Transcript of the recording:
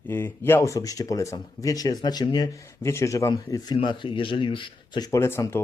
Ja osobiście polecam. Wiecie, znacie mnie, wiecie, że Wam w filmach, jeżeli już coś polecam, to